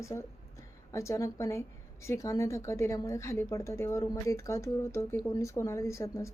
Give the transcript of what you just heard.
असं अचानकपणे श्रीकांतने धक्का दिल्यामुळे खाली पडतं. तेव्हा रूममध्ये इतका धूर होतो की कोणीच कोणाला दिसत नसतं.